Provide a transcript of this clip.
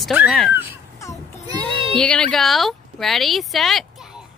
Still wet. You're gonna go? Ready, set.